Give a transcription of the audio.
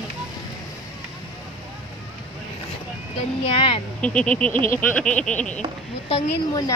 Ganyan. Butangin mo na.